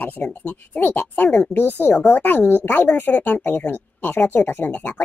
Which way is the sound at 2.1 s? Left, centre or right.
Left.